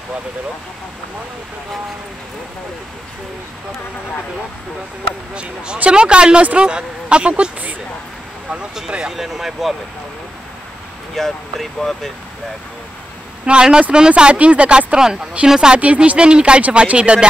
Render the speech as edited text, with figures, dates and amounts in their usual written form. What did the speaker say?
Boabe deloc? Ce mă, că al nostru a făcut... Al nostru 3 zile numai boabe. Ia 3 boabe, pleacă. Nu, al nostru nu s-a atins de castron și nu s-a atins nici de nimic altceva ce îi dădea.